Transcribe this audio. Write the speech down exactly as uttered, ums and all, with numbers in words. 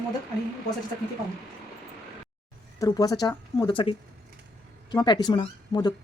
मोदक आणि उपवासाची चटणी ते पाहू. तर उपवासाच्या मोदकसाठी किंवा पॅटीस म्हणा, मोदक.